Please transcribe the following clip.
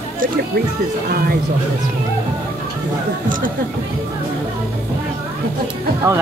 Look at Reese's eyes on this one. Oh,